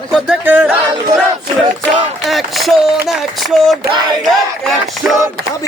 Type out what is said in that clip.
পক্ষ থেকে লাল গোলাপ শুভেচ্ছা। Action, action, direct action.